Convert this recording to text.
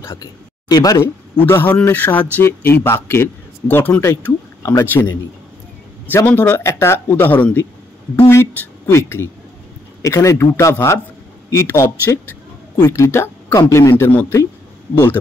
থাকে। এবারে উদাহরণের সাহায্যে এই বাক্যের গঠনটা একটু আমরা জেনে নিই। যেমন ধরো একটা উদাহরণ দিই, do it quickly. এখানে ডুটা ভার্ব, ইট অবজেক্ট, কুইকলিটা কমপ্লিমেন্টের মধ্যেই বলতে।